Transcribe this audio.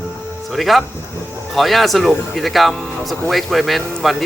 สวัสดีครับ ขออนุญาตสรุปกิจกรรม School Experiment วันที่